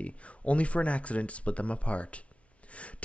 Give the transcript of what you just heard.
Only for an accident to split them apart.